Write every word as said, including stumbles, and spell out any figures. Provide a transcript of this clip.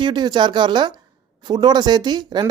Executive சேர் காரில் ஃபுட்டோட சேர்த்து ரெண்டு.